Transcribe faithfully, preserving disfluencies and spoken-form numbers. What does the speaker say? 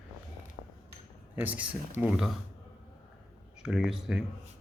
Eskisi burada. Şöyle göstereyim.